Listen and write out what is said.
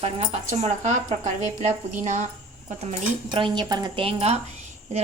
பாருங்கள், பச்சை மிளகா, அப்புறம் கருவேப்பிலை, புதினா, கொத்தமல்லி. அப்புறம் இங்கே பாருங்கள் தேங்காய். இதில்.